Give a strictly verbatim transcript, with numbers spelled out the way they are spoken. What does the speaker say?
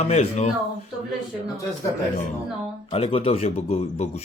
Tam jest, no. No, to w lesie, no. No to jest D P S, no. No. Ale go dobrze Bogu, Bogu.